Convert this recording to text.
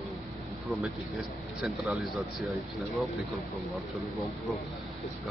უფრო მეტი დეცენტრალიზაცია იქნება, ვფიქრობ, რომ მმართველობა უფრო.